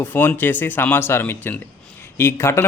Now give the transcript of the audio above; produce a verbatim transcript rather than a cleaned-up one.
Phone చేసి సమాచారం ఇచ్చింది. ఈ ఘటన.